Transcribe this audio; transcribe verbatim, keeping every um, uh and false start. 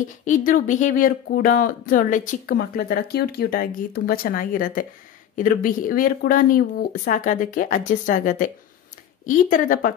ಇದ್ರ ಬಿಹೇವಿಯರ್ ಕೂಡ ಒಳ್ಳೆ ಚಿಕ್ಕ ಮಕ್ಕಳ ಥರ ಕ್ಯೂಟ್ ಕ್ಯೂಟಾಗಿ ತುಂಬ ಚೆನ್ನಾಗಿರತ್ತೆ. ಇದ್ರ ಬಿಹೇವಿಯರ್ ಕೂಡ ನೀವು ಸಾಕೋದಕ್ಕೆ ಅಡ್ಜಸ್ಟ್ ಆಗತ್ತೆ. ಈ ಥರದ.